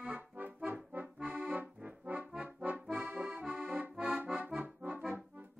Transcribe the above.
(no speech)